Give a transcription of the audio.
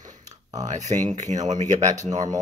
I think, you know, when we get back to normal,